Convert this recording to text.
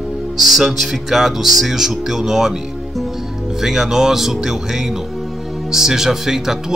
santificado seja o teu nome. Venha a nós o teu reino. Seja feita a tua